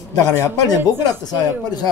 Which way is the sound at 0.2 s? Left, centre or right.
Left.